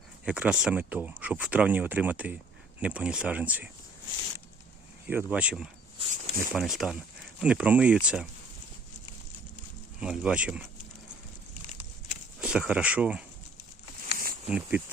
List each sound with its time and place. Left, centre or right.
0.3 s speech: centre
5.0 s speech: centre
6.0 s speech: right
6.5 s speech: centre
10.0 s speech: centre
12.4 s speech: centre
14.1 s a sound: right
14.4 s speech: centre